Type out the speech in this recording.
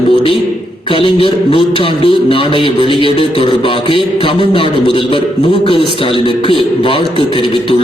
மோடி கலைஞர் நூற்றாண்டு நாணய வெளியீடு தொடர்பாக தமிழ்நாடு முதல்வர் மு.க. ஸ்டாலினுக்கு வாழ்த்து தெரிவித்துள்ளார்.